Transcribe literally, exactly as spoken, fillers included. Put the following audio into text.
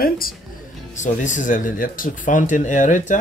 So this is an electric fountain aerator.